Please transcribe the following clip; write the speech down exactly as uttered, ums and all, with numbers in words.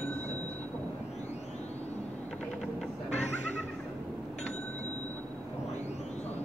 Seventy-five. Eight seven eight seven. Five.